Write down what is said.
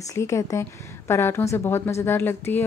इसलिए कहते हैं, पराठों से बहुत मज़ेदार लगती है।